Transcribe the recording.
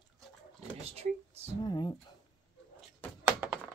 It is treats. All right.